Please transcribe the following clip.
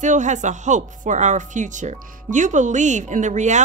Still has a hope for our future. You believe in the reality.